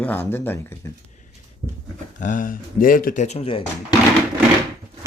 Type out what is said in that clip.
이건 안 된다니까, 이건. 아, 내일 또 대청소해야겠네.